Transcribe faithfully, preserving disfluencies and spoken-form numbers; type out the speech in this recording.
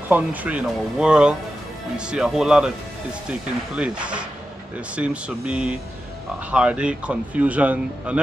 Country, in our world, we see a whole lot of is taking place. There seems to be a heartache, confusion, and